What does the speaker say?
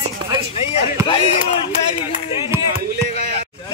नहीं है। Very good, very good.